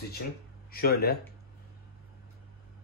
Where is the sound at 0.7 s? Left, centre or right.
Left.